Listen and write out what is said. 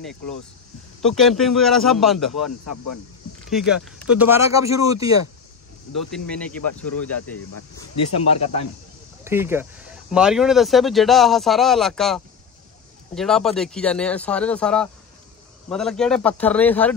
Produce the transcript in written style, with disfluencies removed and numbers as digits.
नहीं, क्लोज। तो कैंपिंग वगैरह सब बंद? बंद, सब बंद। ठीक है, तो दोबारा कब शुरू होती है? 2-3 महीने के बाद शुरू हो जाते हैं, दिसंबर का टाइम। ठीक है। ਮਾਰੀਓ ਨੇ ਦੱਸਿਆ ਵੀ ਜਿਹੜਾ ਆਹ ਸਾਰਾ ਇਲਾਕਾ ਜਿਹੜਾ ਆਪਾਂ ਦੇਖੀ ਜਾਂਦੇ ਆ, ਸਾਰੇ ਦਾ ਸਾਰਾ ਮਤਲਬ ਕਿ ਜਿਹੜੇ ਪੱਥਰ ਨੇ ਸਾਰੇ।